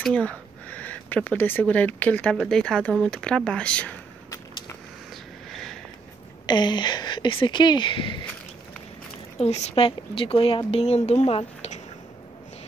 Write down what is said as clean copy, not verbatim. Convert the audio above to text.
Assim, ó, pra poder segurar ele, porque ele tava deitado muito pra baixo. Esse aqui é uns pés de goiabinha do mato.